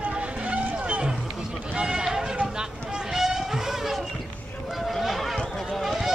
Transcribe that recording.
No, you're gonna be all done. You do not throw sand.